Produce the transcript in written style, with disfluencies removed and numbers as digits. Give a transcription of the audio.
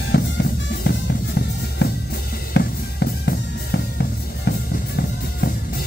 (no speech)